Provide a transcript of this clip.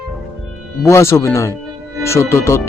ভুয়া ছবি নয়, সত্য তথ্য।